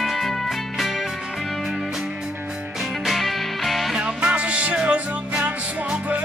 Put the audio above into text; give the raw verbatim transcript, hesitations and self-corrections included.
Now Master shells on got the swamp.